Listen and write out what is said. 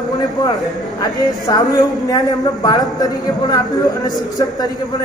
લોકોને પણ આજે સારું એવું જ્ઞાન એમને બાળક તરીકે પણ આપ્યું અને શિક્ષક તરીકે પણ.